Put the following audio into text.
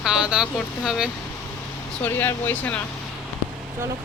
খাওয়া দাওয়া করতে হবে, শরীর আর বইছে না। চলো।